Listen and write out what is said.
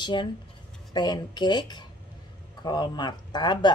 Pancake called Martabak.